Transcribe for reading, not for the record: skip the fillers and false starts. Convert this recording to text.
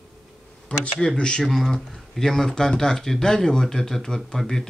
Под следующим, где мы ВКонтакте дали вот этот вот побитый.